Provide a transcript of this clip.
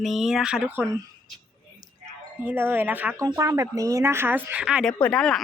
นี้นะคะ ทุกคน นี่เลยนะคะกว้างๆแบบนี้นะคะเดี๋ยวเปิดด้านหลัง